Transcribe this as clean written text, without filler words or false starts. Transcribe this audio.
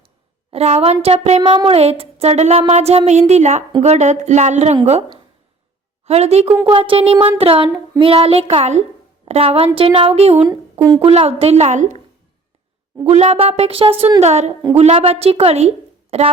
रावांच्या प्रेमामुळेच चढला माझ्या मेहंदीला गडद लाल रंग. हळदी कुंकवाचे निमंत्रण मिळाले काल, रावांचे नाव घेऊन कुंकू लावते लाल. गुलाबापेक्षा सुंदर गुलाबाची कळी.